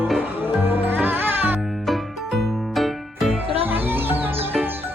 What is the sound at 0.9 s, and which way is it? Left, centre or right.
Music, right.